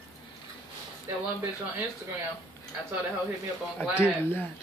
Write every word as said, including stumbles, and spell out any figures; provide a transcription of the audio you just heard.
That one bitch on Instagram. I told that hoe hit me up on I did a Glide. lot.